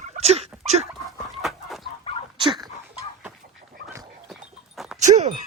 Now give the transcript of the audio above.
Çık çık. Çık. Çık.